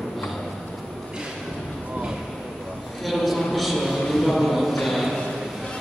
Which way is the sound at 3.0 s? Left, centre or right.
Centre.